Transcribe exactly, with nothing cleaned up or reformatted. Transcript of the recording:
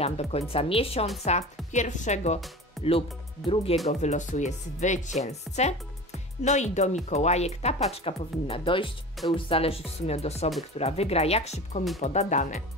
Do końca miesiąca, pierwszego lub drugiego wylosuję zwycięzcę. No i do Mikołajek ta paczka powinna dojść, to już zależy w sumie od osoby, która wygra, jak szybko mi poda dane.